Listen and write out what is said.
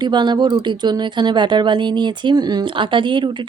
বানাবো, রুটির জন্য এখানে ব্যাটার বানিয়ে নিয়েছি। আটা দিয়ে রুটি।